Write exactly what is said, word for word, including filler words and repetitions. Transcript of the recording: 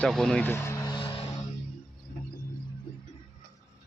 कोण इथं.